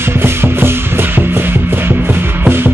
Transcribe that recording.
(no speech)